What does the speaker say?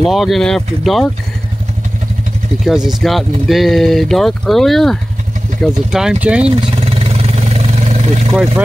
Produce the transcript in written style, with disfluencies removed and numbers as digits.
Logging after dark because it's gotten day dark earlier because of time change, which quite frankly